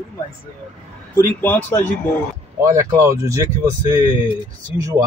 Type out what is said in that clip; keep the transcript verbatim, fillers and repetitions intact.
Mas uh, por enquanto tá de boa. Olha, Cláudio, o dia que você se enjoar.